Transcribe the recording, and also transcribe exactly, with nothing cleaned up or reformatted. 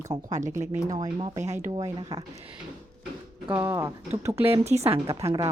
ของขวัญเล็กๆ น้อยๆมอบไปให้ด้วยนะคะ ก็ทุกๆเล่มที่สั่งกับทางเรา